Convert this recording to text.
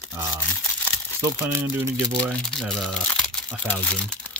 Still planning on doing a giveaway at 1,000.